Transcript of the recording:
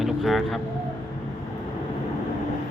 ลูกค้าครับ